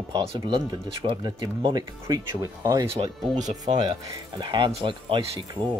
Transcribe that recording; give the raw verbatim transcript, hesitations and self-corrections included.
Parts of London, describing a demonic creature with eyes like balls of fire and hands like icy claws.